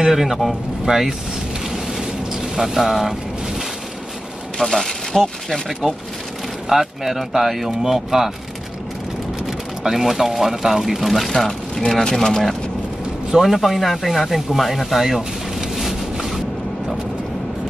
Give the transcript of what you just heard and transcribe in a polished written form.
Bumili rin akong rice. At pa ba? Coke, syempre Coke. At meron tayong mocha. Kalimutan ko kung ano tawag dito. Basta, tingnan natin mamaya. So ano pang inaantay natin? Kumain na tayo. Ito.